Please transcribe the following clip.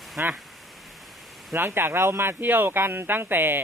นะ หลังจากเรามาเที่ยวกันตั้งแต่